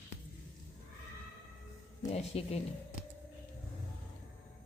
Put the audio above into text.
ही अशी केली.